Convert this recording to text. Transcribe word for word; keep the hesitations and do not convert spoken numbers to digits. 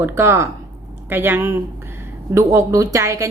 ดก็ ก็ยัง ดูอกดูใจกัน